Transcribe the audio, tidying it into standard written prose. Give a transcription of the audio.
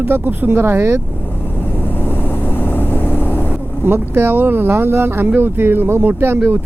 सुद्धा खूप सुंदर आहेत. मग त्यावर लहान लहान आंबे होतील, मग मोठे आंबे होतील.